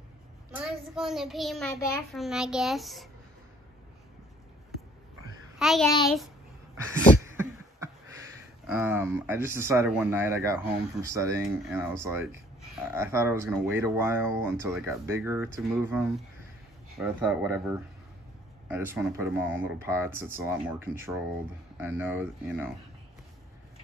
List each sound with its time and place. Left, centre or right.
0.9 s a child's voice: centre
5.6 s a child's voice: centre
6.8 s a sound: centre
8.6 s a child's voice: centre